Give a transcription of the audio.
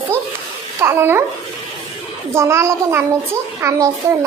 తనను జనాలకి నమ్మించి అమ్మేస్తూ.